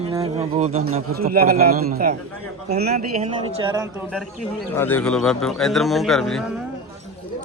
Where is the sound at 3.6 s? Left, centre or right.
Centre.